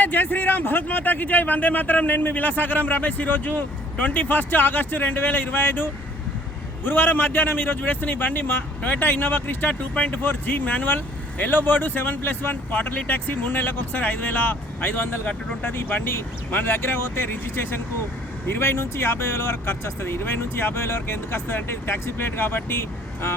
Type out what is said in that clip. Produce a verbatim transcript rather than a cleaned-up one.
జై శ్రీరామ్, భరత్ మాతాకి జై, వందే మాతరం. నేను మీ విలాసాగరం రమేష్. ఈరోజు twenty first August రెండు వేల ఇరవై ఐదు గురువారం మధ్యాహ్నం. ఈరోజు వేస్తున్న ఈ బండి మా Toyota Innova Crysta two point four G manual, yellow board, seven plus one quarterly tax. మూడు నెలలకు ఒకసారి ఐదు వేల ఐదు వందలు కట్టుడు ఉంటుంది. ఈ బండి మన దగ్గర పోతే రిజిస్ట్రేషన్కు ఇరవై నుంచి యాభై వేల వరకు ఖర్చు వస్తుంది. ఇరవై నుంచి యాభై వేల వరకు ఎందుకు వస్తుంది అంటే, ట్యాక్సీ ప్లేట్ కాబట్టి. ఆ,